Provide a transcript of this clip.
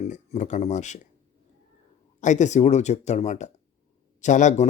మృకండ మహర్షి. అయితే శివుడు చెప్తాడనమాట, చాలా గుణ.